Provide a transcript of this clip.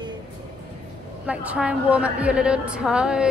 Like try and warm up your little toe.